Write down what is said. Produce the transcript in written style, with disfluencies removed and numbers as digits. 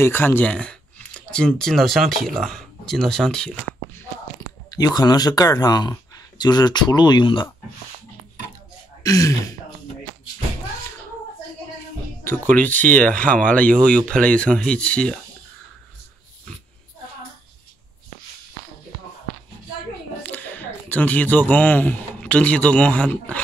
可以看见进到箱体了，进到箱体了，有可能是盖上就是出路用的。这过滤器焊完了以后又喷了一层黑漆。整体做工还。